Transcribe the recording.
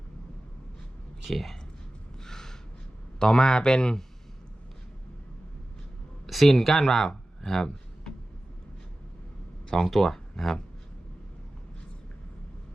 โอเค ต่อมาเป็น ซีลก้านวาล์วนะครับ สองตัวนะครับ